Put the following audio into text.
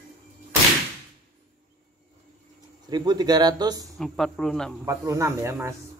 1346 ya Mas.